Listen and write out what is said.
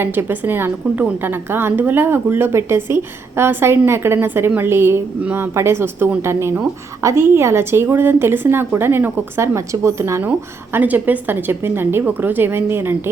అని చెప్పేసి నేను అనుకుంటూ ఉంటానక్క. అందువల్ల గుళ్ళో పెట్టేసి సైడ్న ఎక్కడైనా సరే మళ్ళీ పడేసి వస్తూ ఉంటాను నేను. అది అలా చేయకూడదని తెలిసినా కూడా నేను ఒక్కొక్కసారి మర్చిపోతున్నాను అని చెప్పేసి తను చెప్పిందండి. ఒకరోజు ఏమైంది అని అంటే,